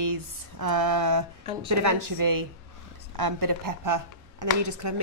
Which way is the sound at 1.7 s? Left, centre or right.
Right.